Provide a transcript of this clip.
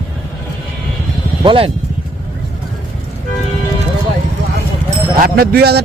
বলেন। আপনি 2000।